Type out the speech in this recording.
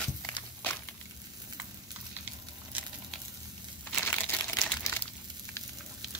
(no speech)